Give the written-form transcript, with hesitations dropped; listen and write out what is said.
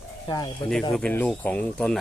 ใช่ อันนี้คือเป็นลูกของต้นไหน